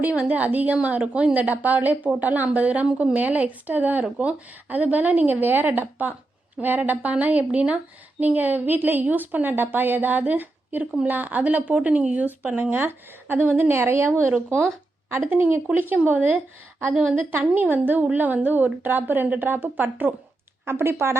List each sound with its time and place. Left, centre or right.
0.0 s a woman's voice: right
15.1 s a woman's voice: right
16.9 s a woman's voice: centre
17.5 s a woman's voice: right
20.7 s speech: right